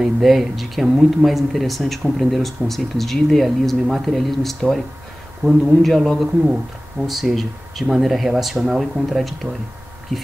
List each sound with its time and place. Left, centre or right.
0.0 s speech: centre